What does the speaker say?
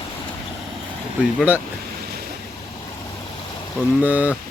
അപ്പോൾ ഇവിടെ ഒന്ന്.